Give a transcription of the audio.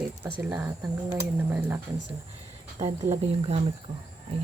Pa sila at hanggang ngayon na malalaki na sila. Tide talaga yung gamit ko. Ayan.